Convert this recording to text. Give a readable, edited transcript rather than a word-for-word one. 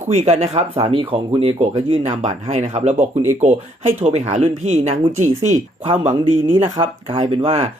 คุยกันนะครับสามีของคุณเอโกะก็ยื่นนามบัตรให้นะครับแล้วบอกคุณเอโกะให้โทรไปหารุ่นพี่นางุจิสิความหวังดีนี้นะครับกลายเป็นว่า